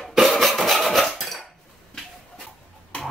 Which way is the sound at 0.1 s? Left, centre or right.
Centre.